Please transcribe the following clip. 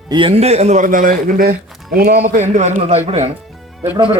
ഈ എൻഡ് എന്ന് പറയുന്നതാണ് ഇതിന്റെ മൂന്നാമത്തെ എൻഡ് വരുന്നത് ഇവിടെയാണ്. ഇവിടെ വരെ.